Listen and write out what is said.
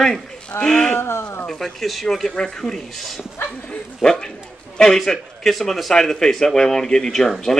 Oh. If I kiss you, I'll get raccoonies. What? Oh, he said, kiss him on the side of the face. That way I won't get any germs. On